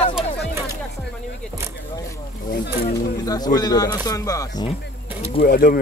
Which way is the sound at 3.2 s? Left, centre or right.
Centre.